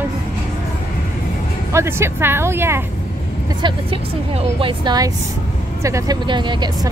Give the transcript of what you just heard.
Oh, the chip van, oh yeah. The chips in here are always nice. So I think we're going to get some.